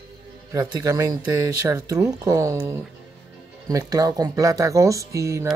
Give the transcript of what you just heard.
Prácticamente chartreuse mezclado con plata ghost y naranja.